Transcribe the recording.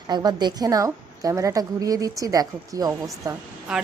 একবার দেখে নাও, ক্যামেরাটা ঘুরিয়ে দিচ্ছি, দেখো কি অবস্থা। আর।